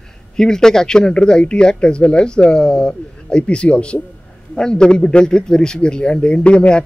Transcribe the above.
He will take action under the IT Act as well as IPC also, and they will be dealt with very severely. And the NDMA Act.